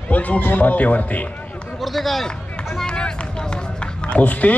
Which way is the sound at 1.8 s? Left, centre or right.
Centre.